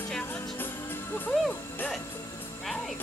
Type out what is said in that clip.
Challenge? Woohoo! Good. Right.